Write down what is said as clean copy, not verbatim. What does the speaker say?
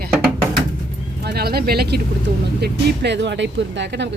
அதனால தான் விளக்கிட்டு கொடுத்து விடணும். இந்த டீப்பில் எதுவும் அடைப்பு இருந்தாக்க நமக்கு.